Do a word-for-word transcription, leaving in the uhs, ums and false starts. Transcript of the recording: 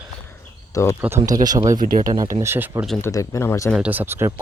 তো প্রথম থেকে সবাই ভিডিওটা না টেনে শেষ পর্যন্ত দেখবেন, আমার চ্যানেলটা সাবস্ক্রাইব।